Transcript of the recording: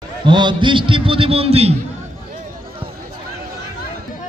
ও দৃষ্টি প্রতিবন্ধী।